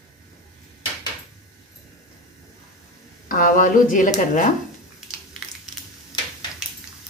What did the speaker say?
ఆవాలు, జీలకర్ర.